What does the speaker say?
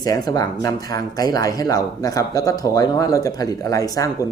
แสงสว่างนำทาง guideline ให้เรานะครับ แล้วก็ถอยมาว่าเราจะผลิตอะไรสร้างกล